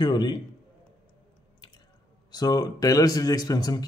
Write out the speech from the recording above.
Theory. So Taylor series expansion.